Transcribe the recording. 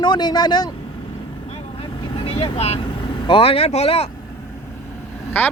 นู่นอีกหน่อยนึง ไม่ผมให้กินทางนี้เยอะกว่า อ๋อ งั้นพอแล้ว ครับ